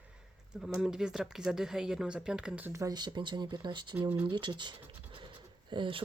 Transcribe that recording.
No bo mamy dwie zdrapki za dychę i jedną za piątkę, no to 25, a nie 15, nie umiem liczyć.